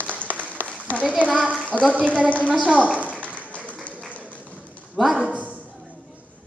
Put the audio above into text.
それでは踊っていただきましょう。ワルツ。